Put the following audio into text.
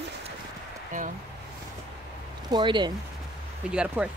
Now, pour it in, but you got to pour it.